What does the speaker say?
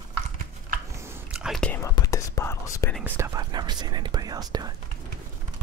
I came up with this bottle spinning stuff. I've never seen anybody else do it.